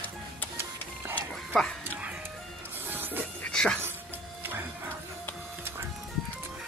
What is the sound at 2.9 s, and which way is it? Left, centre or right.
Music, right.